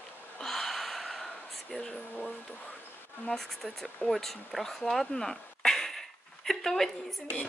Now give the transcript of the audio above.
Свежий воздух. У нас, кстати, очень прохладно. Этого не изменить.